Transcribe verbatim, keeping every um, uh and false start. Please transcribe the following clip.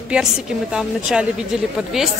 Персики мы там вначале видели по двести.